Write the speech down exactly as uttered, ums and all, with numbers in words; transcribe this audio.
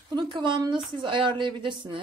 Bunun kıvamını siz ayarlayabilirsiniz.